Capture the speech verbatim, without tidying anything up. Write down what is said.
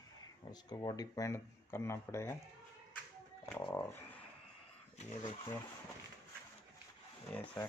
उसको body paint करना पड़ेगा। और ये देखिए, ये ऐसा।